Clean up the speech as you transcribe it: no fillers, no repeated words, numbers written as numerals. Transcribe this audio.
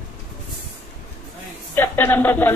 Chapter number 1.